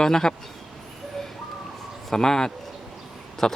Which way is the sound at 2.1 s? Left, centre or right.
Centre.